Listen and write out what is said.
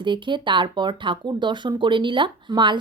দেখে তারপর ঠাকুর দর্শন করে নিলাম। মাল।